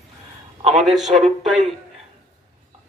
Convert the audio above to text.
আমাদের স্বরূপটাই।